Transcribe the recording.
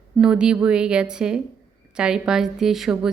নদী বয়ে গেছে, চারিপাশ দিয়ে সবুজ।